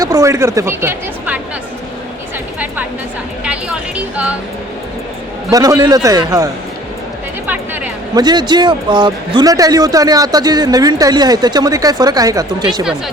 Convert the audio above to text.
Provide करते फक्त? We are just partners. Me certified partners आहे. टॅली ऑलरेडी बनवलेलंच आहे, हां. त्याचे पार्टनर आहे आम्ही. म्हणजे जे जुनं टॅली होतं आणि आता जे नवीन टॅली आहे, त्याच्यामध्ये काय फरक आहे का तुमच्या हिशोबाने?